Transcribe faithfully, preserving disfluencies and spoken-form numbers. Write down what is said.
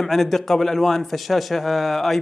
عن الدقة والألوان، فالشاشة.